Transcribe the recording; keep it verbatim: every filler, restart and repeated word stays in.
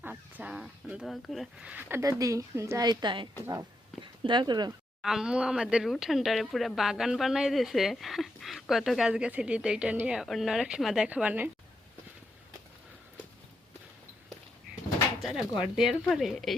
আচ্ছা, দোয়া করো। আর দাদি যাই তাই, দোয়া করো। আম্মু আমাদের উঠানটারে পুরো বাগান বানাই দিয়েছে, কত গাছ গাছালি। তো এটা নিয়ে অন্য এক সময় দেখাবানে। চাচারা ঘর দেওয়ার পরে এই।